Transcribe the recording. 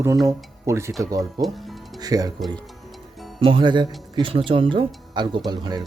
পুরনো পরিচিত গল্প শেয়ার করি, মহারাজা কৃষ্ণচন্দ্র আর গোপাল ভাঁড়ের।